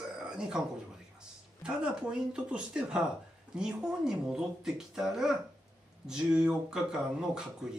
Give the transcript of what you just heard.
通に観光旅行できます。ただポイントとしては、日本に戻ってきたら14日間の隔離。